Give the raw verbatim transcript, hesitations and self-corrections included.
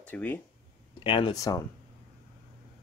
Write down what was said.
T V and its sound.